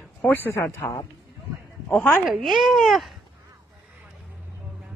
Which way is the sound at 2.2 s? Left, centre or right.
Centre.